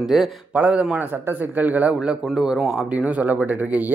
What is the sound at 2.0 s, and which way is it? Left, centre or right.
Speech, centre.